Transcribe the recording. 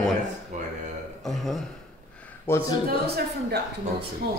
That's why, Uh-huh. What's So those are from Dr. Mills' home.